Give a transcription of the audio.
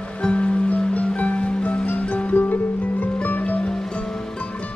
(no speech)